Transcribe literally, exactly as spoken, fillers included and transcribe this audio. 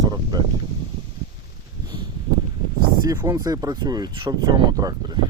сорок п'ять. Всі функції працюють, що в цьому тракторі.